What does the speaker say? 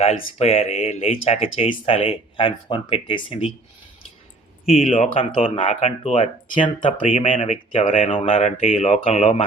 అలసిపోయారే, లేచాక చేయిస్తాలే అని ఫోన్ పెట్టేసింది. ఈ లోకంతో నాకంటూ అత్యంత ప్రియమైన వ్యక్తి ఎవరైనా ఉన్నారంటే ఈ లోకంలో మా